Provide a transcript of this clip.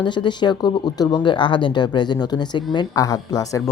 আপনাদের সাথে শেয়ার করবো উত্তরবঙ্গের আহাদ এন্টারপ্রাইজের নতুন সেগমেন্ট আহাদ প্লাসের।